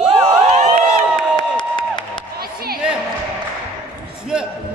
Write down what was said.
Güçlü.